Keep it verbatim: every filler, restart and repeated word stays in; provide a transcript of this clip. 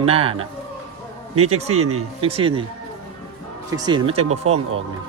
หน้าน่ะ นี่จังซี่นี่จังซี่นี่จังซี่นี่มันจังบ่ฟ้องออกนี่